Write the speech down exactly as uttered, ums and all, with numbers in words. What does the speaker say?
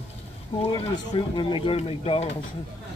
Who orders fruit when they go to McDonald's?